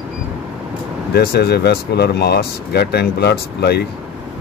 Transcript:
This is a vascular mass getting blood supply.